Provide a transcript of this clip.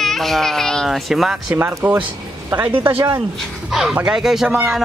Yung mga si Max, si Marcus. Takay dito, Sean. Mag-hi kayo sa mga ano.